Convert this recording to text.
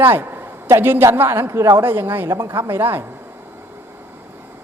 ได้ จะยืนยันว่าอันนั้นคือเราได้ยังไง แล้วบังคับไม่ได้